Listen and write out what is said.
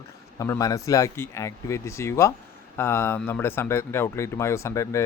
നമ്മൾ മനസ്സിലാക്കി ആക്ടിവേറ്റ് ചെയ്യുക. നമ്മുടെ സൺഡേന്റെ ഔട്ട്ലെറ്റുമായോ സൺഡേന്റെ